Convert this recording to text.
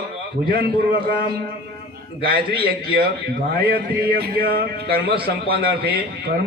પૂજન પૂર્વકમ ગાયત્રી યજ્ઞ ગાયત્રી યજ્ઞ કર્મ સંપન્નાર્થે. કર્મ.